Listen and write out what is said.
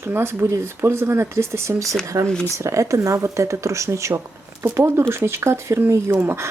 У нас будет использовано 370 грамм бисера. Это на вот этот рушничок. По поводу рушничка от фирмы Юма.